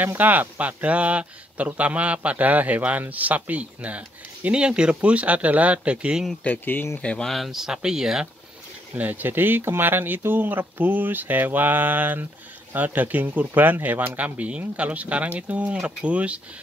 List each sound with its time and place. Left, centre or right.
0.0 s a man's voice: right
6.4 s speech: left
7.0 s speech: centre
7.2 s speech: centre
8.9 s a man's voice: right